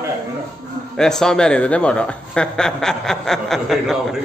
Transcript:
É só uma merenda, né, Major?